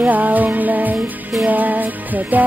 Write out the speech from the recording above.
I only here today.